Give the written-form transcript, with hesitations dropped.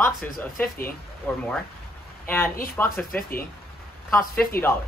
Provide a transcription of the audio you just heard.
Boxes of 50 or more, and each box of 50 costs $50.